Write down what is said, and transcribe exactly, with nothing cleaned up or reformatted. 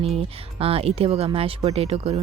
आणि इथे बघा, मॅश पोटॅटो करून.